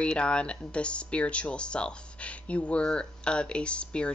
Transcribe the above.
On the spiritual self. You were of a spiritual.